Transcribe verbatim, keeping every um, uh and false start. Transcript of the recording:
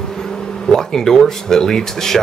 Locking doors that lead to the shower.